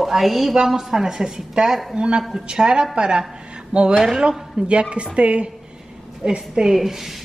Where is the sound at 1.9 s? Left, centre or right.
Right.